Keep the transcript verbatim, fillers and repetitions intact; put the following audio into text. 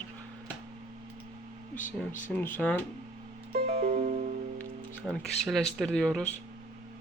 Şimdi şu an şu an kişileştir diyoruz.